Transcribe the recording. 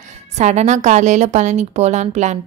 சடனாக காலையில் பழனிக்கு போகலான்னு பிளான்.